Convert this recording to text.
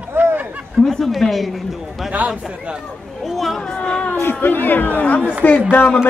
Come sono belli. Da Amsterdam. Amsterdam. Amsterdam.